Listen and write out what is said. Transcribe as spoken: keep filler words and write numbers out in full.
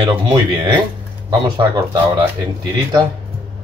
Pero muy bien, ¿eh? Vamos a cortar ahora en tiritas.